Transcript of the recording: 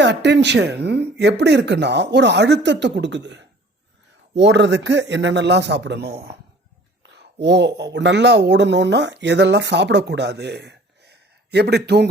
Attention எப்படி இருக்குன்னா ஒரு அழுத்தத்தை கொடுக்குது. ஓடுறதுக்கு என்னென்னலாம் சாப்பிடணும், நல்லா ஓடணும்னா எதெல்லாம் சாப்பிடக்கூடாது, எப்படி தூங்க.